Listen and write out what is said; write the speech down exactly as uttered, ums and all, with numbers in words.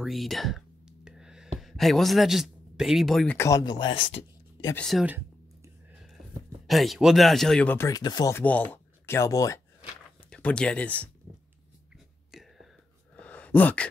Read. Hey, wasn't that just Baby Boy we caught in the last episode? Hey, what did I tell you about breaking the fourth wall, cowboy? But yeah, it is. Look!